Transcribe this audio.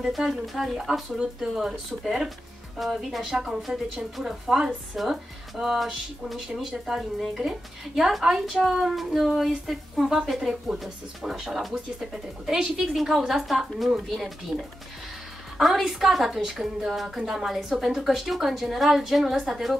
Detaliu în talie absolut superb, vine așa ca un fel de centură falsă și cu niște mici detalii negre, iar aici este cumva petrecută, să spun așa, la bust este petrecută. Ei, și fix din cauza asta nu îmi vine bine. Am riscat atunci când am ales-o, pentru că știu că în general genul ăsta de.